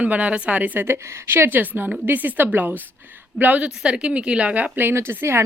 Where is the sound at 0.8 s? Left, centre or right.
Right.